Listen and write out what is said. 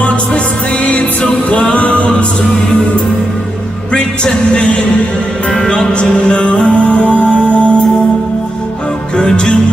Watch me sleep so close to you, pretending not to know. How could you?